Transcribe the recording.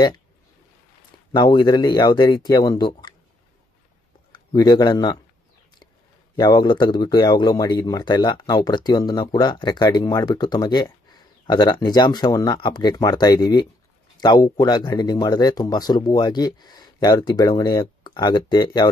ನಾವು ಇದರಲ್ಲಿ ಯಾವುದೇ ರೀತಿಯ ಒಂದು ವಿಡಿಯೋಗಳನ್ನು ಯಾವಾಗಲೂ ತೆಗೆದುಬಿಟ್ಟು ಯಾವಾಗಲೂ ಮಾಡಿ ಇದು ಮಾಡ್ತಾಯಿಲ್ಲ. ನಾವು ಪ್ರತಿಯೊಂದನ್ನು ಕೂಡ ರೆಕಾರ್ಡಿಂಗ್ ಮಾಡಿಬಿಟ್ಟು ತಮಗೆ ಅದರ ನಿಜಾಂಶವನ್ನು ಅಪ್ಡೇಟ್ ಮಾಡ್ತಾ ಇದ್ದೀವಿ. ತಾವು ಕೂಡ ಗಾರ್ಡನಿಂಗ್ ಮಾಡಿದ್ರೆ ತುಂಬ ಸುಲಭವಾಗಿ ಯಾವ ರೀತಿ ಬೆಳವಣಿಗೆ ಆಗುತ್ತೆ, ಯಾವ